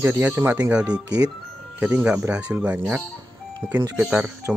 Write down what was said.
Jadinya cuma tinggal dikit, jadi nggak berhasil banyak, mungkin sekitar cuma.